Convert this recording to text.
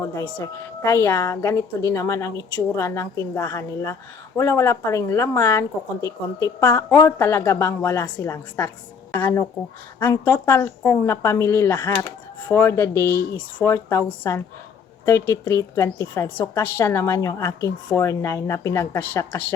Dicer. Kaya ganito din naman ang itsura ng tindahan nila. Wala-wala pa ring laman, kukunti-kunti pa, or talaga bang wala silang stocks. Ano ko, ang total kong napamili lahat for the day is 4,033.25. So kasya naman yung aking 4,900 na pinagkasya-kasya.